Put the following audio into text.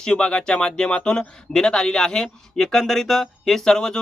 विभागाच्या माध्यमातून देण्यात आलेली आहे. एकंदरीत हे सर्व जो